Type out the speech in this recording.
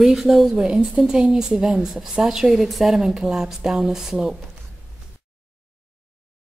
Debris flows were instantaneous events of saturated sediment collapse down a slope.